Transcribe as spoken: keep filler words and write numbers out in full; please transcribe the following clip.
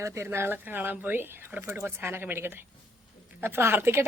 ഞങ്ങൾ പെരുന്നാളൊക്കെ കാണാൻ പോയി. അവിടെ പോയിട്ട് കുറച്ച് സാധനമൊക്കെ മേടിക്കട്ടെ. പ്രാർത്ഥിക്കട്ടെ.